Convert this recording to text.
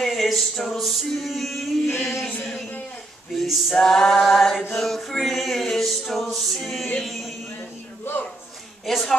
Crystal sea, beside the crystal sea. It's hard.